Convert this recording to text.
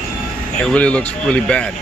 It really looks really bad.